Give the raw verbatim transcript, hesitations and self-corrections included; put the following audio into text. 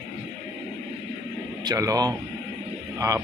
ચલો. આપ.